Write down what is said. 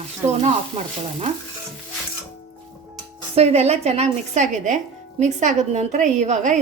ಸ್ಟೋವ್ನ of ಮಾಡ್ಕೊಳ್ಳೋಣ. So ಇದೆಲ್ಲ ಚೆನ್ನಾಗಿ ಮಿಕ್ಸ್ ಆಗಿದೆ. ಮಿಕ್ಸ್ ಆಗಿದ ನಂತರ ಇವಾಗ.